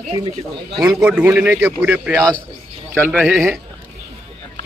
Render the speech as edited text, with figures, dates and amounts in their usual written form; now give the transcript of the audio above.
उनको ढूंढने के पूरे प्रयास चल रहे हैं।